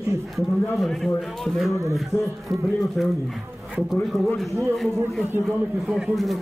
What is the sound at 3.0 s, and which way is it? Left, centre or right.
Speech, centre.